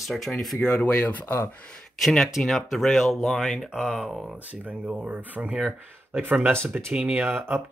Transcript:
Start trying to figure out a way of connecting up the rail line. Let's see if I can go over from here, like from Mesopotamia up